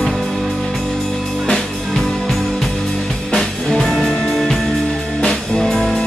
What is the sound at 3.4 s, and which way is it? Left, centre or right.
Music, centre.